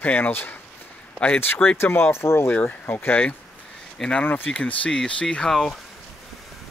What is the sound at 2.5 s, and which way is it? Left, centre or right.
Speech, left.